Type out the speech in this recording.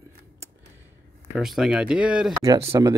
First thing I did, got some of